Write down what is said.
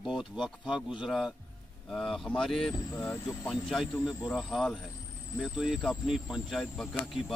बहुत वक्फा गुजरा। हमारे जो पंचायतों में बुरा हाल है, मैं तो एक अपनी पंचायत बग्गा की।